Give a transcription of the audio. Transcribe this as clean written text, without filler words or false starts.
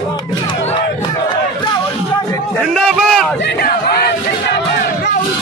जिंदाबाद।